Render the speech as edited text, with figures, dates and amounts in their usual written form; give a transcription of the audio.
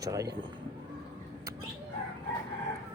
Tsaka yan.